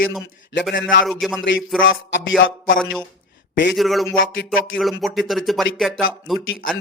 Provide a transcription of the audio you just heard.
എന്നും ലെബനൻ ആരോഗ്യമന്ത്രി Firas Abiad പറഞ്ഞു. പേജറുകളും വാക്കി ടോക്കികളും പൊട്ടിത്തെറിച്ച് പരിക്കേറ്റ 150